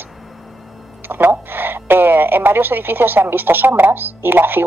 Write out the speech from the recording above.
¿no? En varios edificios se han visto sombras y la figura.